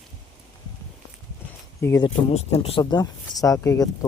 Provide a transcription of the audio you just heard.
ಈಗ ಇದಿಟ್ಟು ಮುಚ್ತೀನಿ ಸದ್ದ ಸಾಕು ಈಗ.